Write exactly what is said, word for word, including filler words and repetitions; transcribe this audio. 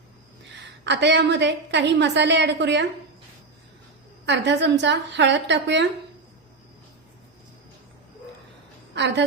आता यामध्ये काही मसाले ॲड करूया. अर्धा चमचा हळद टाकूया, अर्धा.